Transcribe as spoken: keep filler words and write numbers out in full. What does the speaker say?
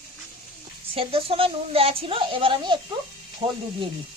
সেদ্ধর সময় নুন দেওয়া ছিল, এবার আমি একটু হলদি দিয়ে দিচ্ছি।